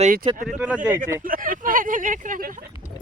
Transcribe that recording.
ही छत्री तुला द्यायची. माझ्या लेकराला.